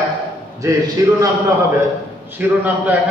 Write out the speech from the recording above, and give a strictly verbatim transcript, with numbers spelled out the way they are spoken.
যে শিরোনামটা হবে, শিরোনামটা।